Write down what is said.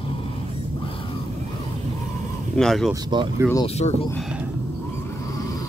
Nice little spot, do a little circle.